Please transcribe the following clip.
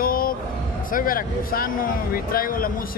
Yo soy veracruzano y traigo la música.